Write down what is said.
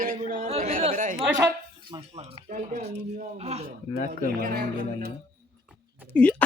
রাগ করে মারুন।